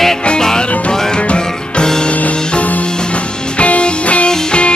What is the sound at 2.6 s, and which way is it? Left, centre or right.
Music, left.